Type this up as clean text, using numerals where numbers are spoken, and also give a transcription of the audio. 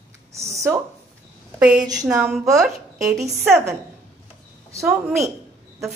So page number 87. So me. The